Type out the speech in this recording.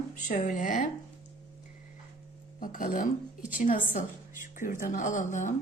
Şöyle bakalım içi nasıl. Şu kürdanı alalım.